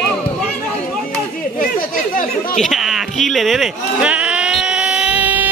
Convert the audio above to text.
किल रे।